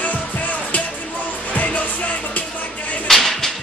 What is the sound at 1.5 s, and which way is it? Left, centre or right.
Music, left.